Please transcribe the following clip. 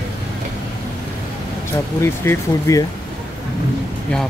अच्छा, पूरी street food भी है यहाँ।